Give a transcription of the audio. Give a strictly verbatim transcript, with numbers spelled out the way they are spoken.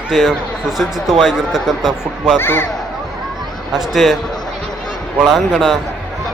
ಅಷ್ಟೇ ಸುಸಜ್ಜಿತವಾಗಿರ್ತಕ್ಕಂಥ ಫುಟ್ಪಾತು, ಅಷ್ಟೇ ಒಳಾಂಗಣ.